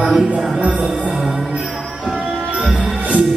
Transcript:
นี้อย่างน่าสงสาร